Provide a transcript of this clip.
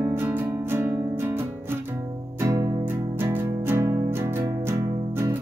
(no speech)